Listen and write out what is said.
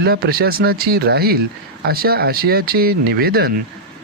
प्रशासनाची राहील, अशा आशयाचे निवेदन.